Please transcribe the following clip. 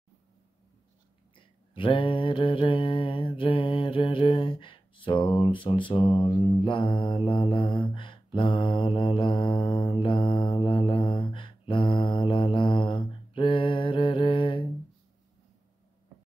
Re, re, re, re, re, re, sol, sol, sol, la, la, la, la, la, la, la, la, la, la, la, la, re, re, re.